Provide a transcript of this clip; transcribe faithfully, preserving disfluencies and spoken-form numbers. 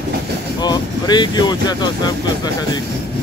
A RegioJet az nem közlekedik.